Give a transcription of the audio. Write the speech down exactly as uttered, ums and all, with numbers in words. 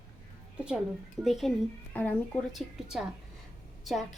তো চলো দেখে নিই। আর আমি করেছি একটু চা, চা।